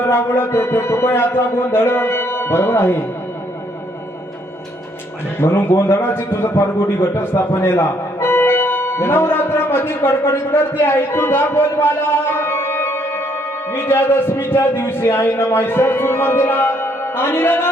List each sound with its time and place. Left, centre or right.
0.0 s a man's voice: left
5.4 s a man's voice: left